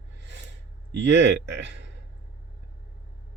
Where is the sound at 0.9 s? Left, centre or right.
Right.